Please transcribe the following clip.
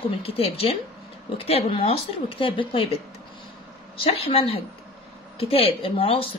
من كتاب جيم وكتاب المعاصر وكتاب Bit by Bit. شرح منهج كتاب المعاصر.